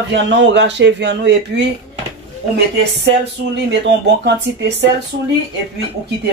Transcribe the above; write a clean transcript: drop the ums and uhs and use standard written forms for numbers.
Vyann nan, ou rache vyann ou epi ou mete sèl sou li, mete yon bon kantite sèl sou li, epi ou kite.